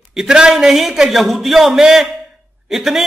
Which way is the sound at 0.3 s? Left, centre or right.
Centre.